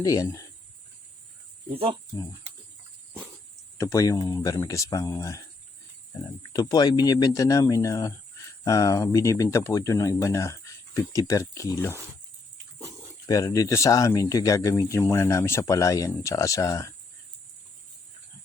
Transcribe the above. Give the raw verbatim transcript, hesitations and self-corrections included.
Yan. Ito. Hmm. Ito po yung vermicast pang uh, ano, ito po ay binibenta namin na uh, binibenta po ito ng iba na fifty per kilo. Pero dito sa amin, ito gagamitin muna namin sa palayan at saka sa.